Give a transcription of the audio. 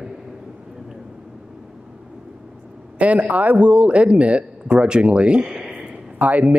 And I will admit, grudgingly, I